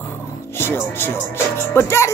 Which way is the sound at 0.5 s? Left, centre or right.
Left.